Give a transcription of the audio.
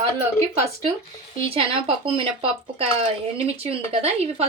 జార్లోకి ఫస్ట్ ఈ శనగపప్పు, మినపప్పు, ఎండుమిర్చి ఉంది కదా, ఇవి.